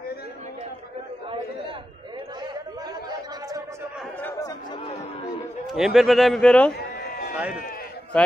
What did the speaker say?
ఏం పేరు పెద్ద మీ పేరు?